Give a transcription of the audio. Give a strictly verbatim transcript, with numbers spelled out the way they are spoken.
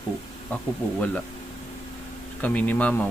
Po. Ako po wala. Kami ni Mama.